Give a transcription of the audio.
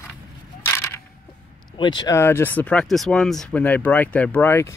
Which are just the practice ones. When they break, they break.